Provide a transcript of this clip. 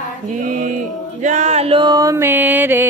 जी जालो मेरे।